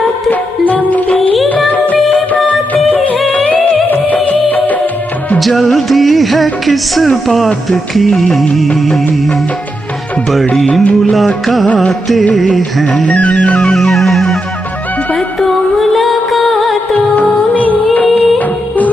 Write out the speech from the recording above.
लंबी लंबी बातें हैं। जल्दी है किस बात की, बड़ी मुलाकातें हैं। बातों मुलाकातों में।